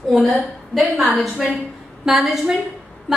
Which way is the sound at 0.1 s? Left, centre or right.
Centre.